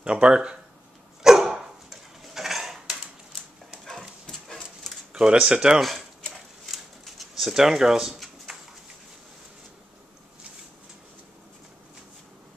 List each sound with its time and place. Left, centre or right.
0.0 s speech: centre
1.2 s dog: centre
5.1 s speech: centre
5.8 s a sound: centre